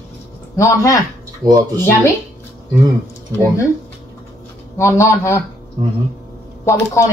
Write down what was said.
Ngon ha. We'll have to see. Yummy. Ngon. Ngon ngon hả? Mm-hmm. What we call.